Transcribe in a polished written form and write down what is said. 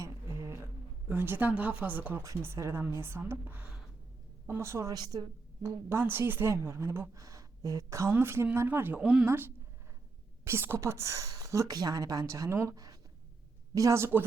Önceden daha fazla korku filmi seyreden bir insandım. Ama sonra işte bu ben şeyi sevmiyorum. Hani bu kanlı filmler var ya, onlar psikopatlık yani bence. Hani o birazcık o.